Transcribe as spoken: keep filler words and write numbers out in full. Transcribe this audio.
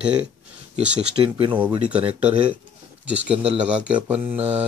है। ये sixteen pin O B D connector है, जिसके अंदर लगा के अपन।